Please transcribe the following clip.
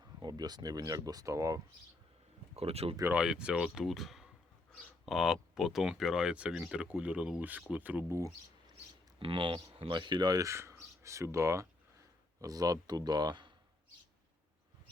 Об'яснив він, як доставав. Коротше, впирається отут, а потім впирається в інтеркулерну вузьку трубу. Но нахиляєш сюди, зад туди.